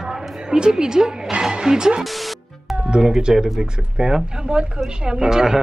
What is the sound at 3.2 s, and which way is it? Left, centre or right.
A woman's voice, right.